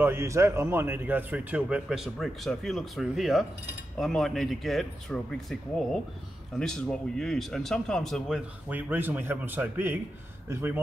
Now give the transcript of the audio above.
I use that, I might need to go through two best of bricks. So if you look through here, I might need to get through a big thick wall, and this is what we use. And sometimes the reason we have them so big is we might